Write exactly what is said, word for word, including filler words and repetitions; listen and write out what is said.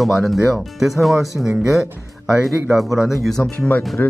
많은데요. 그때 사용할 수 있는 게 iRig Lav라는 유선 핀마이크를.